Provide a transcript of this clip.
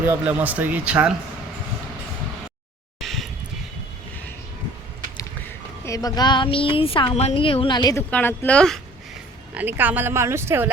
आपल्या मस्त की छान. हे बघा, मी सामान घेऊन आले दुकानातलं आणि कामाला माणूस ठेवला.